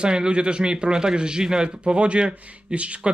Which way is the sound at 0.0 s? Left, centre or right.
Right.